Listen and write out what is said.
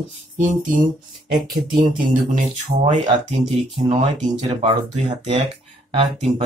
3 3 1 3, 3 দুগুণে 6 আর 3 তিরিখে 9, 3 4 12, 2 হাতে 1, 1 3।